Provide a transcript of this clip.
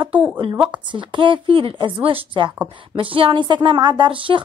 أعطوا الوقت الكافي للازواج تاعكم، ماشي راني ساكنة مع دار الشيخ.